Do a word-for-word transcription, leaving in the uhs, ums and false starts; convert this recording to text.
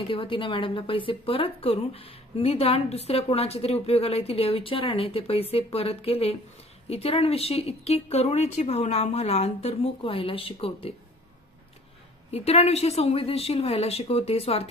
तेव्हा तिने मॅडमला पैसे परत करून निदान दुसऱ्या कोणाच्या तरी उपयोगाला येतील या विचाराने ते पैसे परत केले. इतरांविषयी इतकी करुणेची भावना आम्हाला अंतर्मुख व्हायला शिकवते, इतरांविषयी संवेदनशील व्हायला शिकवते. स्वार्थी.